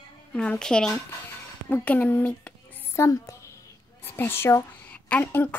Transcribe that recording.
No, I'm kidding. We're gonna make something special and incredible.